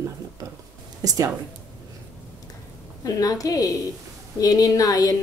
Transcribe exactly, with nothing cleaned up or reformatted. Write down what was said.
እናት ነበሩ? እስቲ አውሪ። እናቴ የኔና።